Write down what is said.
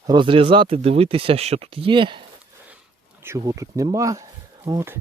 Розрізати, дивитися, що тут є, чого тут нема. От.